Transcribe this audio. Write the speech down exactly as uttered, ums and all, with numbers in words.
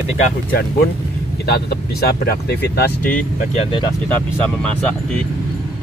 Ketika hujan pun kita tetap bisa beraktivitas di bagian teras, kita bisa memasak di.